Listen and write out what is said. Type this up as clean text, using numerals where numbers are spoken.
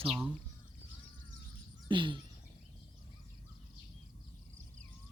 2.